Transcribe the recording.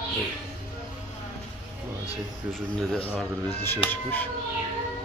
Evet. Maalesef gözünde de ağırdır bez dışarı çıkmış.